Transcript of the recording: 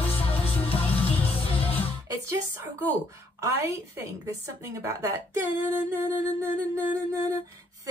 It's just so cool. I think there's something about that.